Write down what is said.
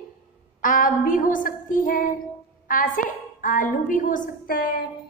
आग भी हो सकती है, आ से आलू भी हो सकता है।